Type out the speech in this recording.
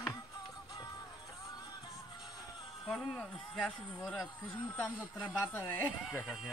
Скоро сега ще говоря, кажи му там за тръбата, бе.